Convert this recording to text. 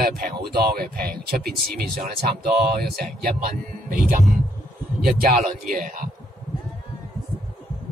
平好多嘅，平出邊市面上咧差唔多有成1蚊美金一加侖嘅嚇。